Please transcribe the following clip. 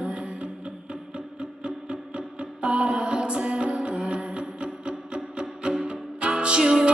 Bought a hotel line. You.